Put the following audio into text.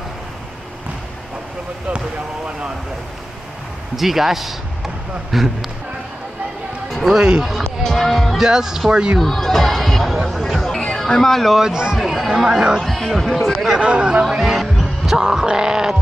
Pag to, bigyan mo 100. Gcash? Uy. Just for you. Ay mga lods. Ay mga lods. Chocolate!